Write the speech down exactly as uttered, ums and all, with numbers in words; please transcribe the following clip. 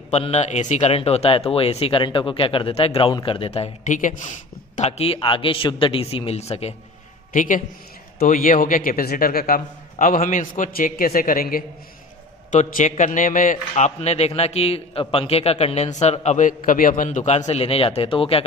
उत्पन्न AC current होता है तो वो एसी करंट को क्या कर देता है, ग्राउंड कर देता है, ठीक है, ताकि आगे शुद्ध डीसी मिल सके, ठीक है। तो ये हो गया कैपेसिटर का काम। अब हम इसको चेक कैसे करेंगे, तो चेक करने में आपने देखना कि पंखे का कंडेंसर अब कभी अपन दुकान से लेने जाते हैं तो वो क्या